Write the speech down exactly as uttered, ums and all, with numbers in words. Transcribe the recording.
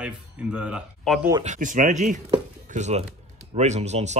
Inverter. I bought this Renogy because the reason was on sale.